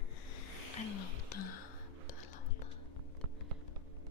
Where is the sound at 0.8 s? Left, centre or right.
Left.